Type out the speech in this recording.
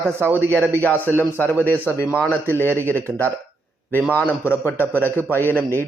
Saudi Arabia செல்லும் சர்வதேச விமானத்தில் ஏறியிருக்கின்றார். விமானம் புறப்பட்ட பிறகு பயணம்.